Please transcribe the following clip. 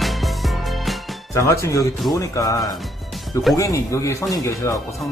자, 마침 여기 들어오니까 고객님 여기 손님 계셔갖고.